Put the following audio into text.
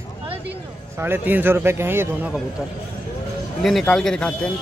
350 रुपये के हैं ये दोनों कबूतर। ये निकाल के दिखाते हैं।